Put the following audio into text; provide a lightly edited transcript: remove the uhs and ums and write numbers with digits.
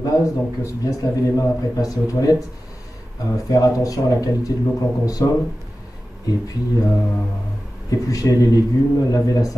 Base, donc bien se laver les mains après passer aux toilettes, faire attention à la qualité de l'eau que l'on consomme, et puis éplucher les légumes, laver la